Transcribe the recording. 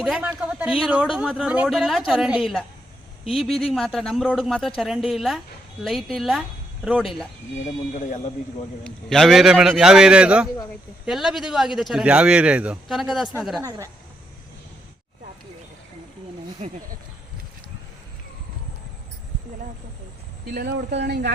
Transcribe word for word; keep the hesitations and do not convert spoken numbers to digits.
ಇದೆ. ಈ ರೋಡಿಗೆ ಮಾತ್ರ ರೋಡ್ ಇಲ್ಲ, ಚರಂಡಿ ಇಲ್ಲ. ಈ ಬೀದಿಗೆ ಮಾತ್ರ, ನಮ್ಮ ರೋಡಿಗೆ ಮಾತ್ರ ಚರಂಡಿ ಇಲ್ಲ, ಲೈಟ್ ಇಲ್ಲ, ರೋಡ್ ಇಲ್ಲ. ಮುಂದ್ಗಡೆ ಎಲ್ಲ ಬೀದಿಗೆ ಹೋಗಿವೆ ಅಂತ. ಯಾವ ಏರಿಯಾ ಮೇಡಮ್? ಯಾವ ಏರಿಯಾ ಇದು? ಎಲ್ಲ ಬೀದಿಗೂ ಆಗಿದೆ ಚರಂಡಿ. ಇದು ಯಾವ ಏರಿಯಾ ಇದು? ಕನಕದಾಸ್ ನಗರ. ಇಲ್ಲೆಲ್ಲ ಹೊಡ್ಕೊಳ್ಳೋಣ ಹಿಂಗೆ.